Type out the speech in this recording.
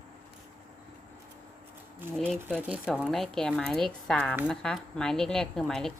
หมายเลขตัวที่สองได้แก่หมายเลข3นะคะ หมายเลขแรกคือหมายเลข